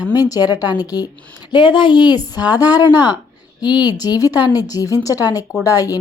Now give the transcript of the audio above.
గమ్యం చేరటానికి లేదా ఈ సాధారణ ఈ జీవితాన్ని జీవించటానికి కూడా.